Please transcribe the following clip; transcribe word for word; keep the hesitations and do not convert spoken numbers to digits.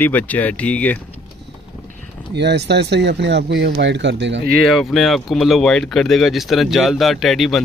बच्चा है, ठीक है। ये आहिस्ता आहिस्ता ही अपने आप को ये वाइट कर देगा। ये अपने आप को मतलब वाइट कर देगा, जिस तरह जालदार टैडी।